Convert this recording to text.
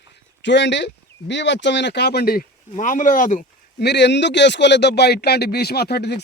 చూడండి, బీభత్సమైన కాపండి, మామూలు కాదు. మీరు ఎందుకు వేసుకోలేదబ్బా ఇట్లాంటి భీష్మ 36?